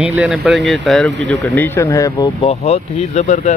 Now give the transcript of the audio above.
नहीं लेने पड़ेंगे। टायरों की जो कंडीशन है वो बहुत ही ज़बरदस्त।